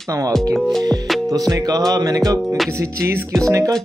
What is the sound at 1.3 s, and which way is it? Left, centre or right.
Speech, right.